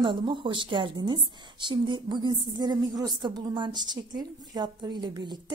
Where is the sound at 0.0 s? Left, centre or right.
Centre.